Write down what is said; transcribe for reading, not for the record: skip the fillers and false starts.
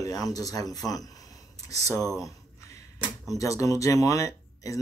I'm just having fun. So I'm just gonna jam on it. It's